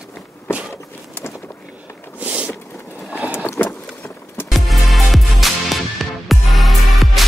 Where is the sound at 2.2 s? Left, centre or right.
Centre.